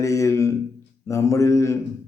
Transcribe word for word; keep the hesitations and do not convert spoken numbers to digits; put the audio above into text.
നിലയിൽ നമ്മളിൽ.